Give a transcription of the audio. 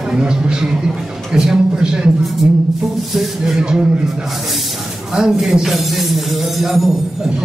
Dei nostri siti, e siamo presenti in tutte le regioni d'Italia, anche in Sardegna, dove abbiamo ancora.